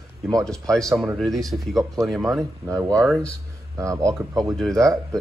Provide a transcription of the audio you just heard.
You might just pay someone to do this if you got plenty of money, no worries. I could probably do that, but